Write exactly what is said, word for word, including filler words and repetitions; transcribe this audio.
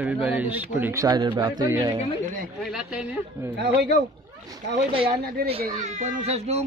Everybody's pretty excited about the. Uh, Kahoy go. Kahoy ba yan na dire kay kuno sa.